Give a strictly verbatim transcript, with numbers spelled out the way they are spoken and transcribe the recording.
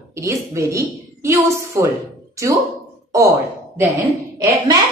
It is very useful to all. Then a